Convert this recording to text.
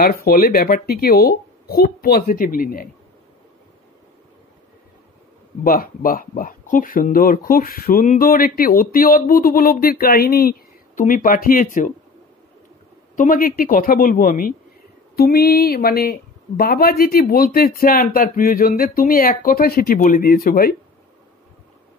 তার ফলে ব্যাপারটিকে ও খুব পজিটিভলি নেয়। বাহ বাহ বাহ, খুব সুন্দর, খুব সুন্দর একটি অতি অদ্ভুত উপলব্ধির কাহিনী তুমি পাঠিয়েছো। তোমাকে একটি কথা বলবো আমি, তুমি মানে বাবা যেটি বলতে চান তার প্রিয়জনদের, তুমি এক কথায় সেটি বলে দিয়েছো ভাই।